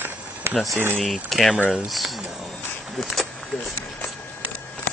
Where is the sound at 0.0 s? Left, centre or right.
Right.